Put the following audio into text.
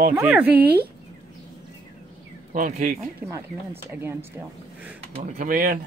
On, Marvy. Come on, Keek. I think he might come in again still. Want to come in?